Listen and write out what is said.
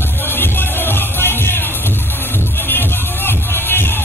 He wants to rock right now. Let me rock right now.